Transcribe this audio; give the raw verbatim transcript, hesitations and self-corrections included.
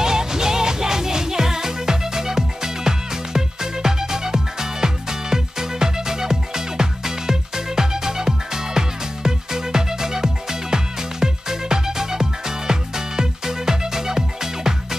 Не для меня.